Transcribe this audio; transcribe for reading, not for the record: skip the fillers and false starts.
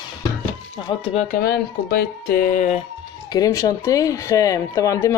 هحط بقى كمان كوباية كريم شانتيه خام، طبعا دي.